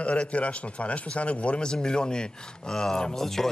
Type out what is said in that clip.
Ретираж на това нещо. Сега не говорим за милиони бройки.